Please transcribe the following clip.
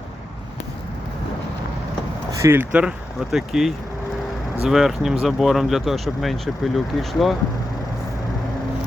Фільтр отакий з верхнім забором для того, щоб менше пилюки йшло.